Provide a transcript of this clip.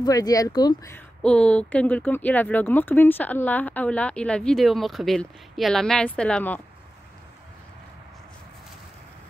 ديالكم، وكنقول لكم إلى vlog مقبل ان شاء الله، او لا إلى فيديو مقبل. يلا مع السلامة.